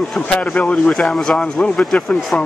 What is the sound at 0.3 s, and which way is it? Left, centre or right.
A man's voice, left.